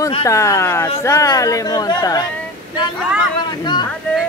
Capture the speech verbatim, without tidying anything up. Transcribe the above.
Monta, sale monta.